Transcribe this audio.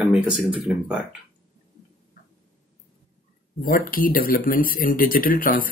And make a significant impact. What key developments in digital